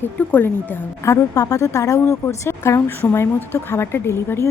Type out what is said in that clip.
একটু কোলে নিতে হবে। আর ওর পাপা তো তাড়াহুড়ো করছে, কারণ সময় মতো তো খাবারটা ডেলিভারিও।